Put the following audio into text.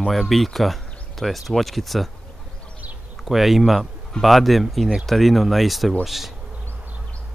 Moja biljka, to jest voćkica, koja ima badem i nektarinu na istoj voćci.